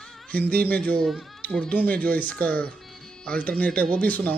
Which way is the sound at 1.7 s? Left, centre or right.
Left.